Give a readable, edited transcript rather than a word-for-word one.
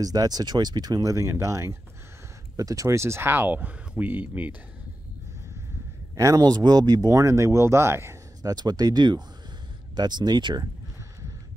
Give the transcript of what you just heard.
That's a choice between living and dying. But the choice is how we eat meat. Animals will be born and they will die. That's what they do. That's nature.